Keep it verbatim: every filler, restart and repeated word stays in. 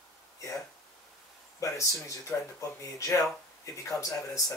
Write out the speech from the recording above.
Yeah. But as soon as you threaten to put me in jail, it becomes evidence that